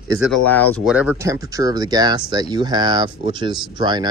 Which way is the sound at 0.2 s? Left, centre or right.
Centre.